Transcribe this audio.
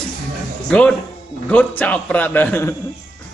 Good, good job, brother.